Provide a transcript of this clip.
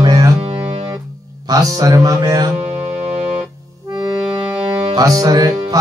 Mea, passare mamea, passare.